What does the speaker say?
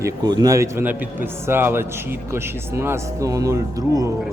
Яку навіть вона підписала чітко 16.02.